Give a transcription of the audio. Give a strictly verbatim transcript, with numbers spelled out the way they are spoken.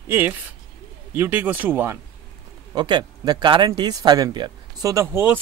If U T equals to one, okay, the current is five ampere. So the whole